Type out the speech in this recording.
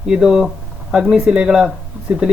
ಇದು ಅಗ್ನಿಶಿಲೆಗಳ.